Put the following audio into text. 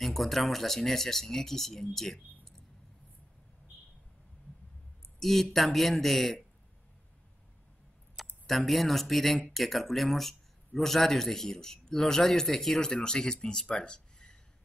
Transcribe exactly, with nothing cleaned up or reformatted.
Encontramos las inercias en X y en Y. Y también, de, también nos piden que calculemos los radios de giros, los radios de giros de los ejes principales.